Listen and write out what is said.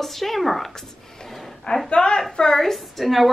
Shamrocks. I thought first, and I